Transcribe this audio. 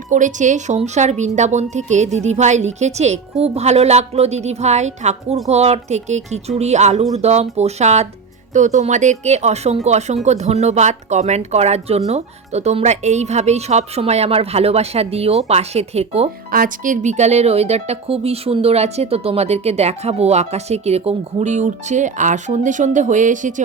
করেছে সংসার বৃন্দাবন থেকে দিদিভাই লিখেছে, খুব ভালো লাগলো দিদিভাই, ঠাকুর ঘর থেকে খিচুড়ি, আলুর দম, প্রসাদ। তো তোমাদেরকে অসংখ্য অসংখ্য ধন্যবাদ কমেন্ট করার জন্য। তো তোমরা এইভাবেই সব সময় আমার ভালোবাসা দিও, পাশে থেকো। আজকের বিকালের ওয়েদারটা খুবই সুন্দর আছে, তো তোমাদেরকে দেখাবো আকাশে কীরকম ঘুড়ি উঠছে। আর সন্ধে সন্ধে হয়ে এসেছে।